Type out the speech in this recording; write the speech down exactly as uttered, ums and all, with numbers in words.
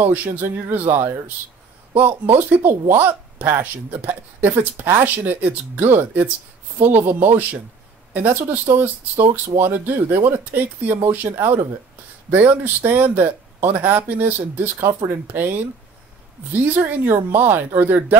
Emotions and your desires. Well, most people want passion. If it's passionate, it's good. It's full of emotion. And that's what the Stoics, Stoics want to do. They want to take the emotion out of it. They understand that unhappiness and discomfort and pain, these are in your mind, or they're